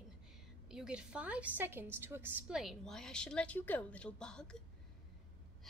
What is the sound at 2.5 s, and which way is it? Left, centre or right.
A woman's voice, centre.